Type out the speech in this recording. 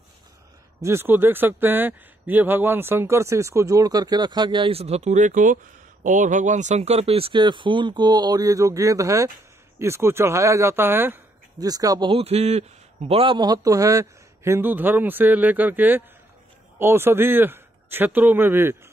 जिसको देख सकते हैं। ये भगवान शंकर से इसको जोड़ करके रखा गया इस धतूरे को, और भगवान शंकर पे इसके फूल को और ये जो गेंद है इसको चढ़ाया जाता है, जिसका बहुत ही बड़ा महत्व है हिंदू धर्म से लेकर के औषधीय क्षेत्रों में भी।